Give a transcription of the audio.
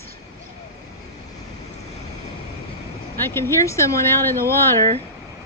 I can hear someone out in the water.